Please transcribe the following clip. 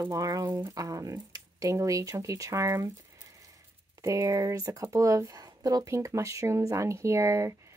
Long, dangly, chunky charm. There's a couple of little pink mushrooms on here.